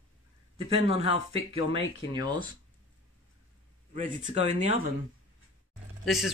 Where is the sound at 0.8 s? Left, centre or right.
Centre.